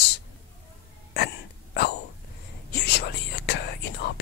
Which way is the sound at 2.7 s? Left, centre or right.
Left.